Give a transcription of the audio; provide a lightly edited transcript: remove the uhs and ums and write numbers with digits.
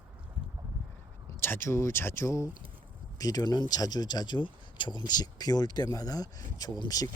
자주 자주 비료는 자주 자주 조금씩 비 올 때마다 조금씩.